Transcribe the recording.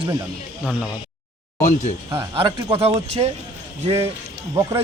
Husband আমি। ধন্যবাদ। মঞ্চে। হ্যাঁ, আরেকটি কথা হচ্ছে যে বকরা।